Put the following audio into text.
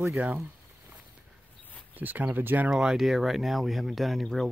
We go. Just kind of a general idea right now. We haven't done any real